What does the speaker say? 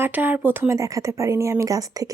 কাটা আর প্রথমে দেখাতে পারিনি, আমি গাছ থেকে।